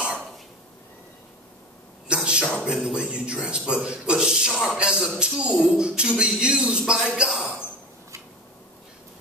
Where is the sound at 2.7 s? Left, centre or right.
Centre.